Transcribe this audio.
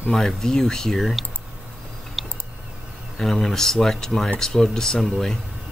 My view here, and I'm going to select my exploded assembly.